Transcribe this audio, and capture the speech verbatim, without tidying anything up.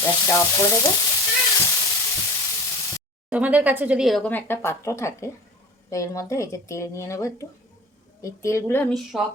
গ্যাসটা অফ করে দেবো। তোমাদের কাছে যদি এরকম একটা পাত্র থাকে, তো এর মধ্যে এই যে তেল নিয়ে নেবো একটু। এই তেলগুলো আমি সব।